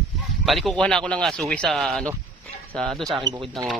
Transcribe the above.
Bali kukuha na ako ng suwi sa ano, sa doon sa aking bukid ng